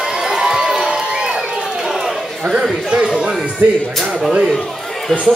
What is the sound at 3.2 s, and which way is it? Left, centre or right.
Speech, centre.